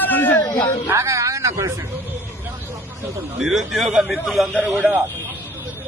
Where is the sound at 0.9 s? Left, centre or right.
Right.